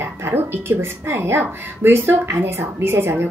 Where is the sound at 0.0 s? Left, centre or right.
Right.